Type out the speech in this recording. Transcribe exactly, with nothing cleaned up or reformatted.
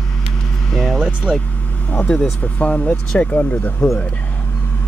Yeah, let's like, I'll do this for fun. Let's check under the hood.